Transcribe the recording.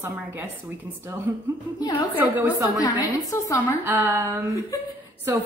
Summer, I guess, so we can still Yeah, okay. Still go with summer things. It's still summer. So.